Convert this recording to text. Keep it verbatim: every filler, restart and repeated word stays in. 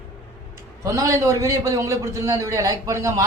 சொந்தங்களே, இந்த ஒரு வீடியோ பதிவு உங்களுக்கு பிடிச்சிருந்தா இந்த வீடியோ லைக் பண்ணுங்க.